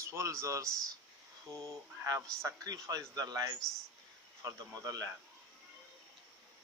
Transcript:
Soldiers who have sacrificed their lives for the motherland.